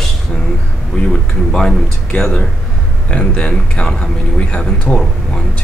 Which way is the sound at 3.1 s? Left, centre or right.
Centre.